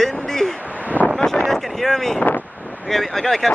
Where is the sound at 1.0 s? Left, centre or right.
Right.